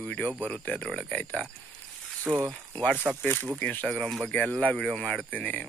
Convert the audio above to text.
Video ಬರುತ್ತೆ ಅದರೊಳಗೆ, ಆಯಿತಾ? ಸೊ ವಾಟ್ಸಪ್, ಫೇಸ್ಬುಕ್, ಇನ್ಸ್ಟಾಗ್ರಾಮ್ ಬಗ್ಗೆ ಎಲ್ಲ ವಿಡಿಯೋ ಮಾಡ್ತೀನಿ.